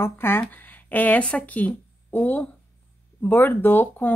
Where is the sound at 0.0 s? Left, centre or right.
Left.